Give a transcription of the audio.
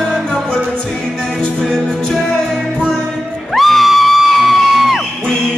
Up with a teenage Phil and Jay Brick. We